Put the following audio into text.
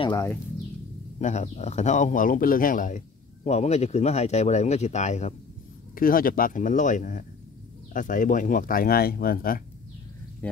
งหลายนะครับ คันเฮาเอาฮวกลงไปเลิกแฮงหลาย ฮวกมันก็จะขึ้นมาหายใจบ่ได้ มันก็สิตายครับ คือเฮาจะปักให้มันลอยนะฮะ อาศัยบ่ให้ฮวกตายง่าย ว่าซั่นซะ เนี